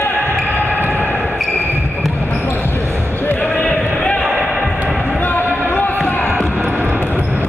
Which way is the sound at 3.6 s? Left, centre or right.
Left.